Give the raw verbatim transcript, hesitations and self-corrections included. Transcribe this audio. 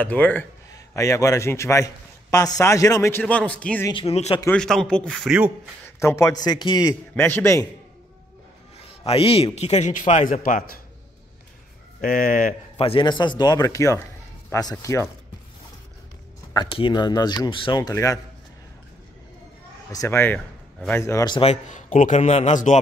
Aí agora a gente vai passar, geralmente demora uns quinze, vinte minutos, só que hoje tá um pouco frio, então pode ser que mexe bem. Aí, o que que a gente faz, Zé Pato? É, fazendo essas dobras aqui, ó. Passa aqui, ó. Aqui na, na junção, tá ligado? Aí você vai, vai, agora você vai colocando na, nas dobras.